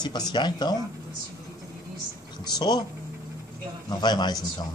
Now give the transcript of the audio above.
Se passear então? Cansou? Não vai mais então.